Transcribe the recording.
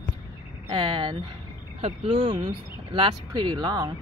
And her blooms last pretty long.